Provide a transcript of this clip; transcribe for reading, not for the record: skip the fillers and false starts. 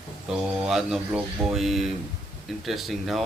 તો આજનો બ્લોગ બહુ ઇન્ટરેસ્ટિંગ.